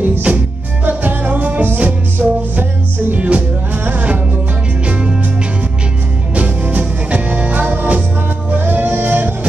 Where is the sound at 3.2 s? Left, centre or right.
Right.